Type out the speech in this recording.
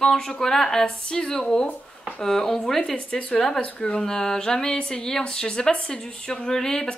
Pain au chocolat à 6 €. On voulait tester cela parce qu'on n'a jamais essayé. Je sais pas si c'est du surgelé, parce